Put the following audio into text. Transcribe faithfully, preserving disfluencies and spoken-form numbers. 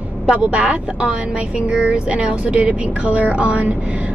Bubble bath on my fingers, and I also did a pink color on